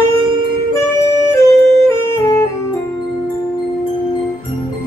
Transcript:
(no speech)